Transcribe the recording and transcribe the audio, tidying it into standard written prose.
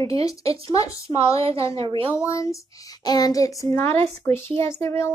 It's much smaller than the real ones, and it's not as squishy as the real